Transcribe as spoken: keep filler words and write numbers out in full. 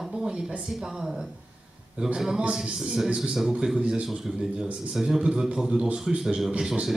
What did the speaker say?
Bon, il est passé par euh, Donc, un moment difficile. est-ce que ça, est-ce que ça vos préconisations, ce que vous venez de dire, ça, ça vient un peu de votre prof de danse russe, là, j'ai l'impression, c'est